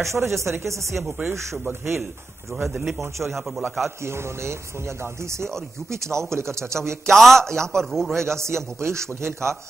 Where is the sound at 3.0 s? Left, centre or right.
Right.